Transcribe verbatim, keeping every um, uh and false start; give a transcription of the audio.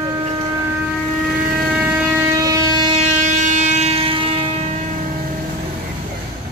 (no speech)